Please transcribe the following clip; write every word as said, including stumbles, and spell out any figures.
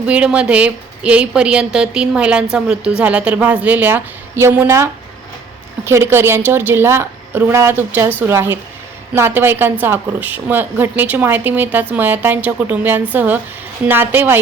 बीडमध्ये येईपर्यंत तीन महिलांचा मृत्यू झाला, तर भाजलेल्या यमुना खेडकर यांच्यावर जिल्हा रुग्णालयात उपचार सुरू आहेत. नातेवाईकांचा आक्रोश. म घटनेची माहिती मिळताच मयतांच्या कुटुंबियांसह नातेवाईक.